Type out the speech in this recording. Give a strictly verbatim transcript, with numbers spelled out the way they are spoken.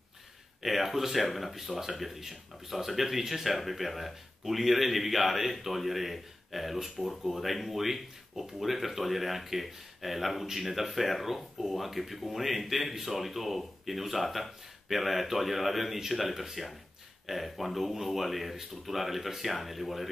Eh, a cosa serve una pistola sabbiatrice? Una pistola sabbiatrice serve per pulire, levigare, togliere eh, lo sporco dai muri, oppure per togliere anche eh, la ruggine dal ferro, o anche più comunemente di solito viene usata per togliere la vernice dalle persiane. Eh, quando uno vuole ristrutturare le persiane, le vuole